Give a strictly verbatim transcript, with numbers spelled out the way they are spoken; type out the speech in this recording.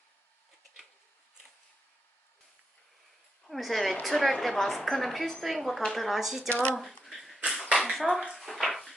요새 외출할 때 마스크는 필수인 거 다들 아시죠? 그래서.